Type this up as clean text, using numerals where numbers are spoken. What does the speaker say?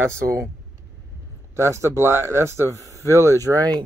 Castle. That's the village, right?